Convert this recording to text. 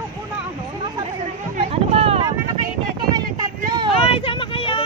Ano ba? Sama na kayo dito kayong tatlo. Ay, sama kayo!